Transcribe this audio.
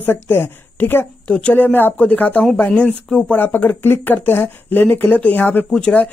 सकते हैं, ठीक है। तो चलिए मैं आपको दिखाता हूँ। बाइनेंस के ऊपर आप अगर क्लिक करते हैं लेने के लिए तो यहाँ पे पूछ रहा है।